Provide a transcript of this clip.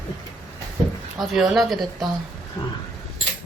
아주 연하게 됐다.